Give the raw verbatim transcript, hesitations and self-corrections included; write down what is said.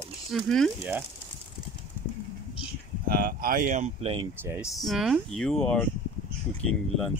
Mm-hmm. Yeah. Uh, I am playing chess. Mm. You are cooking lunch.